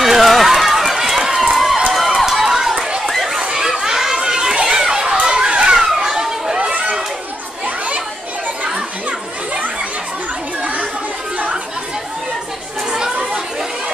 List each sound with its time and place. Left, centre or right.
0.0 s run: centre
3.3 s a sound: centre
6.0 s chatter: centre
7.6 s a sound: right
10.6 s chatter: right
12.9 s chatter: centre